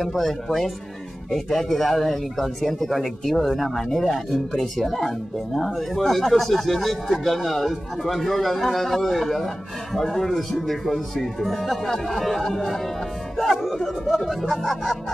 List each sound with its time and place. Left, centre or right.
0.0 s a man's voice: centre